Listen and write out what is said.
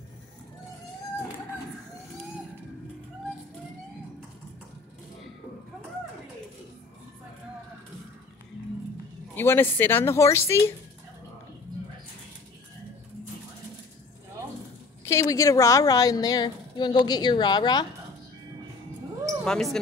Come on, baby. She's like, no, I'm not. You want to sit on the horsey? No. Okay, we get a rah-rah in there. You want to go get your rah-rah? Mommy's going to.